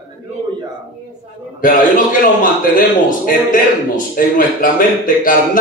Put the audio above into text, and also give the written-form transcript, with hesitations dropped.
Pero hay unos que nos mantenemos eternos en nuestra mente carnal.